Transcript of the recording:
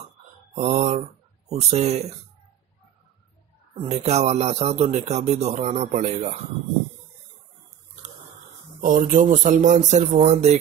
और उसे निकाह वाला था तो निकाह भी दोहराना पड़ेगा। और जो मुसलमान सिर्फ वहाँ देख।